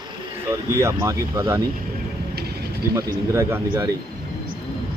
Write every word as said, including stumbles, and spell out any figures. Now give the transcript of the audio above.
స్వర్గీయ మాజీ ప్రధాని శ్రీమతి ఇందిరాగాంధీ గారి.